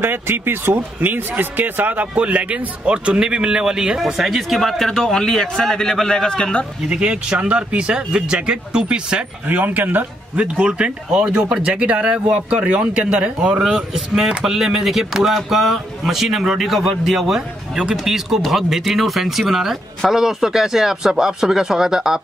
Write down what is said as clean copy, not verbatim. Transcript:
है 3 piece suit, means इसके साथ आपको लेगिंग्स और चुन्नी भी मिलने वाली है। और साइजेस की बात करें तो only XL available रहेगा इसके अंदर। ये देखिए एक शानदार पीस है with jacket, 2 piece set rayon के अंदर with gold print. और जो ऊपर जैकेट आ रहा है वो आपका रियॉन के अंदर है। और इसमें पल्ले में देखिए पूरा आपका मशीन एम्ब्रॉयडरी का वर्क दिया हुआ है, जो कि पीस को बहुत बेहतरीन और फैंसी बना रहा है। हेलो दोस्तों, कैसे हैं आप सब? आप सभी का स्वागत है।